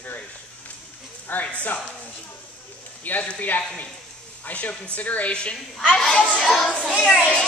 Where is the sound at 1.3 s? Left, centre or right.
Left.